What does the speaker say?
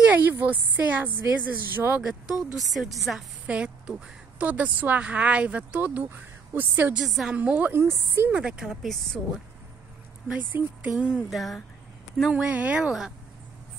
E aí você às vezes joga todo o seu desafeto, toda a sua raiva, todo o seu desamor em cima daquela pessoa. Mas entenda, não é ela.